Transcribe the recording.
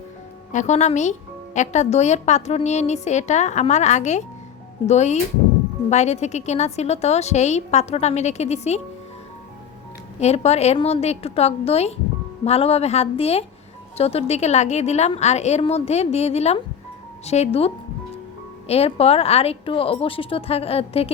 এখন আমি একটা দইয়ের পাত্র নিয়ে নিছি। এটা আমার আগে দই বাইরে থেকে কেনা ছিল, তো সেই পাত্রটা আমি রেখে দিছি। এরপর এর মধ্যে একটু টক দই ভালোভাবে হাত দিয়ে চতুর্দিকে লাগিয়ে দিলাম, আর এর মধ্যে দিয়ে দিলাম সেই দুধ। এরপর আর একটু অবশিষ্ট থেকে।